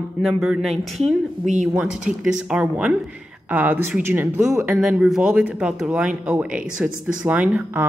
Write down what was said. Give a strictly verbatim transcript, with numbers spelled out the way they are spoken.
Number nineteen, we want to take this R one, uh, this region in blue, and then revolve it about the line O A. So it's this line. Um,